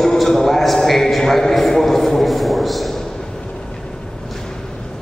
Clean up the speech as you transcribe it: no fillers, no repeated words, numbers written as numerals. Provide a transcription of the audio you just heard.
Through to the last page, right before the 44s.